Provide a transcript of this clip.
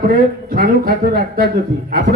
આપણે છાણિયું ખાતર રાખતા જ નથી. આપણે.